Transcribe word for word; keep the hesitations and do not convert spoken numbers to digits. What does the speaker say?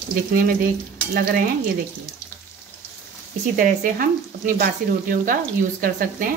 दिखने में देख लग रहे हैं। ये देखिए, इसी तरह से हम अपनी बासी रोटियों का यूज़ कर सकते हैं।